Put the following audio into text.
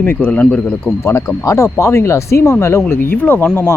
உரிமை குரல் நண்பர்களுக்கும் வணக்கம். அடா பாவீங்களா, சீமான் மேலே உங்களுக்கு இவ்வளோ வன்மமா?